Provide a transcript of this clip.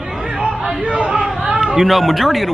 You know, majority of the